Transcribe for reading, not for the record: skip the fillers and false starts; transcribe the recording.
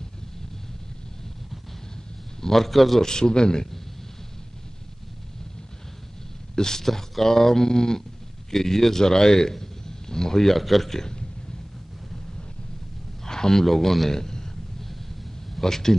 मरकज़ और सूबे में इस्तेहकाम के ये ज़राए मुहैया करके हम लोगों ने गलती।